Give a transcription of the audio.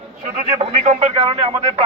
শুধু যে ভূমিকম্পের কারণে আমাদের।